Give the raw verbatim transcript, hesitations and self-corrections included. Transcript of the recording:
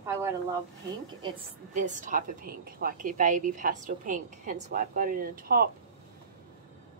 If I were to love pink, it's this type of pink, like a baby pastel pink, hence why I've got it in a top.